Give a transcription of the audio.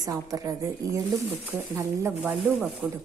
சாப்பிட்றது எலும்புக்கு நல்ல வலுவை கொடுக்கும்.